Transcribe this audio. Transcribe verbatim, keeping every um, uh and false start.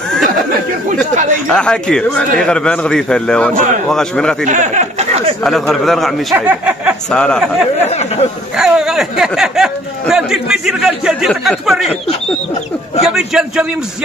حكيم اي غربان غدي ثلا وغاش من غادي اللي حكيم على غربان غعمي شحال صراحة. فهمتي ميتين غير كي توري يا بيجان جاني مزيان.